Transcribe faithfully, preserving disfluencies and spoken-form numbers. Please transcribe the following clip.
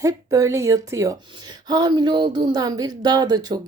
Hep böyle yatıyor. Hamile olduğundan beri daha da çok.